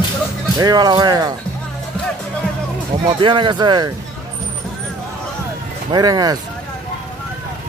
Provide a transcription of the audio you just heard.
Viva La Vega. Como tiene que ser. Miren eso.